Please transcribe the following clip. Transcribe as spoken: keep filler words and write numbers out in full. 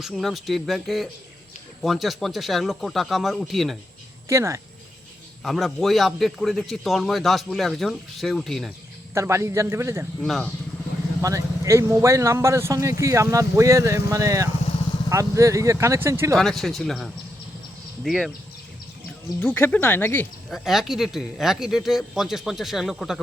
Kusumgram state ব্যাংকে পঞ্চাশ পঞ্চাশ এক লক্ষ টাকা আমার উঠিয়ে নেয়। কে নেয়? আমরা বই আপডেট করে দেখছি তন্ময় দাস বলে একজন, সে উঠিয়ে নেয়। তার বাড়ি জানতে পেরেছেন? না। মানে এই মোবাইল নাম্বারের সঙ্গে কি আপনার বইয়ের এ, মানে আপডেট ইয়ে কানেকশন ছিল? কানেকশন ছিল, হ্যাঁ। দিয়ে দু খেপে নেয় নাকি? একই ডেটে একই ডেটে পঞ্চাশ পঞ্চাশ এক লক্ষ টাকা।